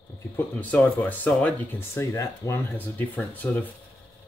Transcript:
If you put them side by side, you can see that one has a different sort of